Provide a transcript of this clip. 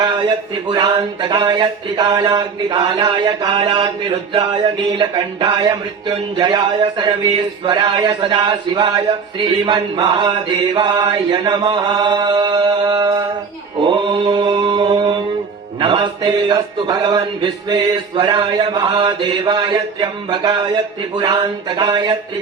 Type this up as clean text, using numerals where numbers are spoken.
त्रिपुरान्तकाय त्रिकालाग्निकालाय कालाग्निरुद्राय नीलकण्ठाय मृत्युञ्जयाय सर्वेश्वराय सदाशिवाय श्रीमन्महादेवाय नमः। ॐ नमस्ते अस्तु भगवन् विश्वेश्वराय महादेवाय त्र्यम्बकाय त्रिपुरान्तकाय।